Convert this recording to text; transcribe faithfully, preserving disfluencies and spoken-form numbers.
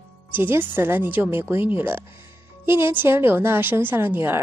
姐姐死了，你就没闺女了。一年前，柳娜生下了女儿。